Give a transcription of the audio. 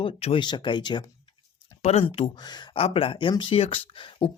જોઈ શકાય છે. પરંતુ આપણા એમસીએક્સ.